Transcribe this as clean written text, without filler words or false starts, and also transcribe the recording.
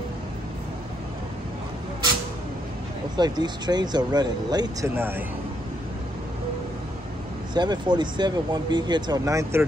Looks like these trains are running late tonight. 7:47 won't be here till 9:30.